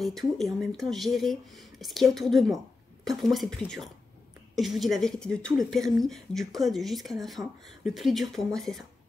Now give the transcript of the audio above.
Et tout, et en même temps gérer ce qu'il y a autour de moi. Pas pour moi, c'est le plus dur. Je vous dis la vérité de tout le permis, du code jusqu'à la fin. Le plus dur pour moi, c'est ça.